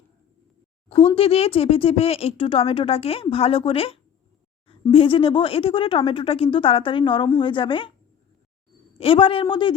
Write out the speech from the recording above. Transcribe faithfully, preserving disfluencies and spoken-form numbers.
খুন্তি দিয়ে চেপে চেপে একটু টমেটোটাকে ভালো করে ভেজে নেব, এতে করে টমেটোটা কিন্তু তাড়াতাড়ি নরম হয়ে যাবে। এবার এর মধ্যে।